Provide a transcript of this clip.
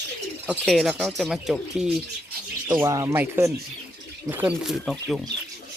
โอเค แล้วก็จะมาจบที่ ตัวไมเคิล ไมเคิลคือนกยุง